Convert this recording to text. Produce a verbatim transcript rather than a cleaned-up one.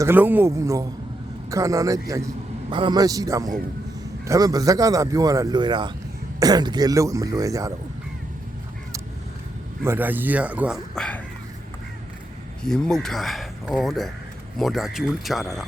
စကားလုံးမဟုတ်ဘူးနော်ခန္ဓာနဲ့ပြန်ကြည့်ဘာမှရှိတာမဟုတ်ဘူး။ဒါပေမဲ့ပါးစပ်ကသာပြောရတာလွယ်တာတကယ်လို့မလွယ်ကြတော့မဒါကြီးကအခုကရေမှုတ်ထားဟောတယ်မော်တာကျိုးချတာ။